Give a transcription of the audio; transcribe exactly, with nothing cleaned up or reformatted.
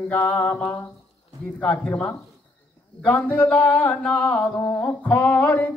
Gamma. गीत का आखिर में गंदला नालों खोड़।